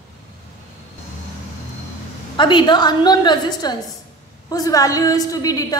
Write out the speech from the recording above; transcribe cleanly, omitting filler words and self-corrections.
अभी the unknown resistance whose value is to be determined.